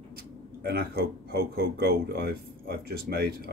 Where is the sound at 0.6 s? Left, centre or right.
Right.